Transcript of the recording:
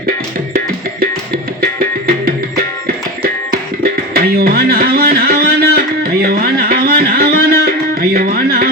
ஐயோ வானா வானா வானா, ஐயோ வானா வானா வானா, ஐயோ வானா.